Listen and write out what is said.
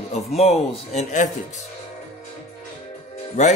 of morals and ethics. Right?